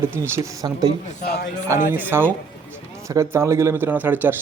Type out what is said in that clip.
350 सांगता येईल. आणि साहो सगळ्यात चांगलं गेलं मित्रांनो 450.